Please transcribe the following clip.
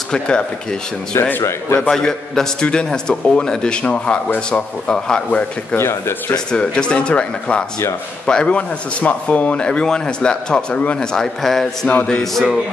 Clicker applications, right? That's right. Whereby the student has to own additional hardware, software, hardware clicker. Yeah, that's right. Just to interact in the class. Yeah. But everyone has a smartphone, everyone has laptops, everyone has iPads nowadays. So.